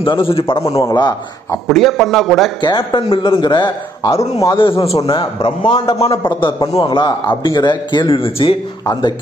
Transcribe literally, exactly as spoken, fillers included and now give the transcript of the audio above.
தனுஷ் வச்சு படம் பண்ணுவாங்களா? அப்படியே பண்ணா கூட கேப்டன் மில்லருங்கிற அருண் மாதேஸ்வரன் சொன்ன பிரம்மாண்டமான படத்தை பண்ணுவாங்களா அப்படிங்கிற கேள்வி இருந்துச்சு. அந்த